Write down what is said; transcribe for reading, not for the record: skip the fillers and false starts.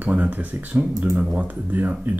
Point d'intersection de ma droite D1 et